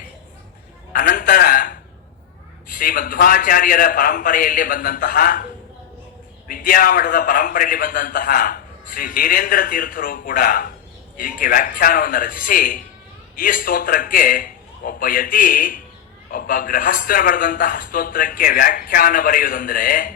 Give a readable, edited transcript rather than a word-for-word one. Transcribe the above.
ಅನಂತರ ಶ್ರೀ ಮಧ್ವಾಚಾರ್ಯರ ಪರಂಪರೆಯಲ್ಲಿ ಬಂದಂತಹ, ವಿದ್ಯಾಮಠದ ಪರಂಪರೆಯಲ್ಲಿ ಬಂದಂತಹ ಶ್ರೀ ಧೀರೇಂದ್ರ ತೀರ್ಥರು ಕೂಡ ಇದಕ್ಕೆ ವ್ಯಾಖ್ಯಾನವನ್ನು ರಚಿಸಿ ಈ ಸ್ತೋತ್ರಕ್ಕೆ ಒಬ್ಬ ಯತಿ, ಒಬ್ಬ ಗೃಹಸ್ಥನ ಬರೆದಂತಹ ಸ್ತೋತ್ರಕ್ಕೆ ವ್ಯಾಖ್ಯಾನ ಬರೆಯುವುದಂದ್ರೆ.